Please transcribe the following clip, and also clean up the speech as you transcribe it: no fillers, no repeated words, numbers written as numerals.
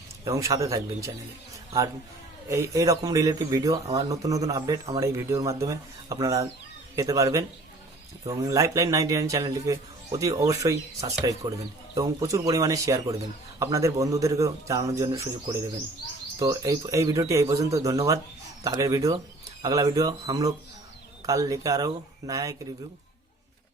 এবং সাথে থাকবেন চ্যানেলে। আর এই রকম রিলেটিভ ভিডিও, আমার নতুন নতুন আপডেট আমার এই ভিডিওর মাধ্যমে আপনারা পেতে পারবেন। এবং লাইফলাইন 99 চ্যানেলটিকে অতি অবশ্যই সাবস্ক্রাইব করবেন এবং প্রচুর পরিমাণে শেয়ার করবেন, আপনাদের বন্ধুদেরকেও জানানোর জন্য সুযোগ করে দেবেন। তো এই ভিডিওটি এই পর্যন্ত, ধন্যবাদ। তো अगला वीडियो हम लोग कल लेकर आ रहा हूँ नया एक रिव्यू।